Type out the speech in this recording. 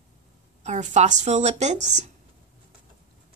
Are phospholipids.